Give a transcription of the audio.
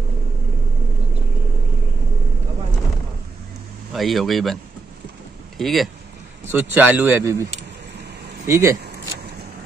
भाई हो गई बंद, ठीक है। स्विच चालू है अभी भी, ठीक है।